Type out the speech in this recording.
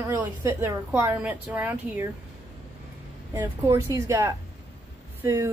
Really fit the requirements around here. And of course he's got food.